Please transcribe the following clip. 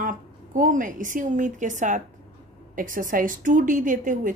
आपको मैं इसी उम्मीद के साथ एक्सरसाइज 2D देते हुए।